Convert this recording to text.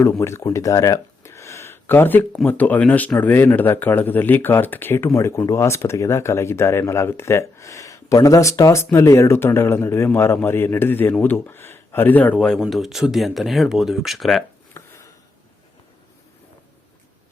ಮುರಿದುಕೊಂಡಿದ್ದಾರೆ. ಕಾರ್ತಿಕ್ ಮತ್ತು ಅವಿನಾಶ್ ನಡುವೆ ನಡೆದ ಕಾಳಗದಲ್ಲಿ ಕಾರ್ತಿಕ್ ಏಟು ಮಾಡಿಕೊಂಡು ಆಸ್ಪತ್ರೆಗೆ ದಾಖಲಾಗಿದ್ದಾರೆ ಎನ್ನಲಾಗುತ್ತಿದೆ. ಬಣ್ಣದ ಟಾಸ್ಕ್ನಲ್ಲಿ ಎರಡು ತಂಡಗಳ ನಡುವೆ ಮಾರಾಮಾರಿ ನಡೆದಿದೆ ಎನ್ನುವುದು ಹರಿದಾಡುವ ಒಂದು ಸುದ್ದಿ ಅಂತಾನೆ ಹೇಳ್ಬೋದು ವೀಕ್ಷಕರೇ.